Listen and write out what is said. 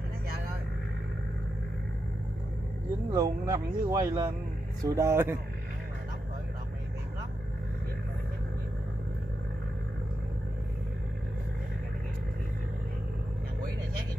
Dính luôn nằm dưới quay lên sùi đời.